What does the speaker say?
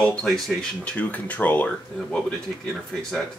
PlayStation 2 controller. What would it take to interface that to